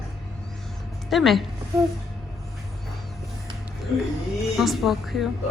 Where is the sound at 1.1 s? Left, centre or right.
Centre.